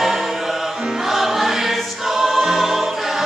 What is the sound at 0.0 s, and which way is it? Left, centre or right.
Music, centre.